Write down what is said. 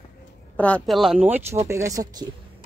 Pela noite, vou pegar isso aqui.